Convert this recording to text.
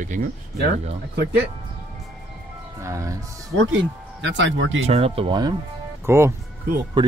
English? There. There you go. I clicked it. Nice. Working. That side's working. Turn up the volume. Cool. Cool. Pretty.